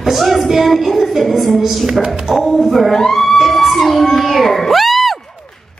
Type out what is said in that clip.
But she has been in the fitness industry for over 15 years. Woo!